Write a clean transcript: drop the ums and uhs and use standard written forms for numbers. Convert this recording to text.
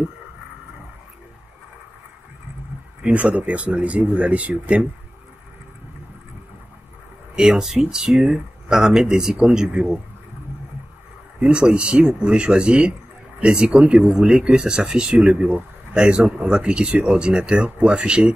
Une fois dans personnaliser, vous allez sur thème et ensuite sur paramètres des icônes du bureau. Une fois ici, vous pouvez choisir les icônes que vous voulez que ça s'affiche sur le bureau. Par exemple, on va cliquer sur ordinateur pour afficher.